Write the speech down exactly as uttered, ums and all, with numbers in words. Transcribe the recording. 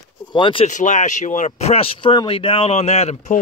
Once it's lashed, you want to press firmly down on that and pull.